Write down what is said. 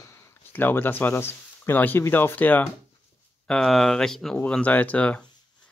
Ich glaube, das war das. Genau, hier wieder auf der rechten oberen Seite.